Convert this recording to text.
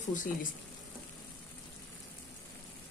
Fusilis.